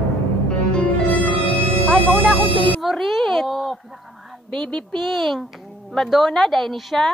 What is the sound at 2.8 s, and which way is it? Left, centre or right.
Speech, centre.